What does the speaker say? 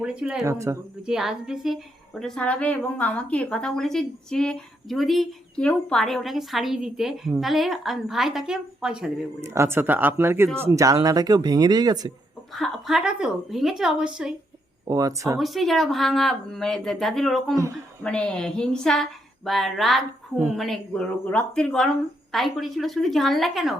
বলেছিল এবং যে আসবে সে ওটা সারাবে, এবং আমাকে কথা বলেছে যে যদি কেউ পারে ওটাকে সারিয়ে দিতে তাহলে ভাই তাকে পয়সা দেবে বলে। আচ্ছা, তা আপনার কি জানলাটা কেউ ভেঙে দিয়ে গেছে? ফাটা তো ভেঙেছে অবশ্যই। ও আচ্ছা। অবশ্যই যারা ভাঙা মানে যাদের ওরকম মানে হিংসা বা রাগ খুব মানে রক্তের গরম তাই করেছিল। শুধু জানলা কেন?